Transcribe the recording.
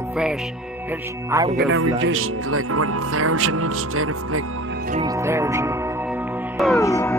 Fast. I'm gonna reduce like 1,000 instead of like 3,000.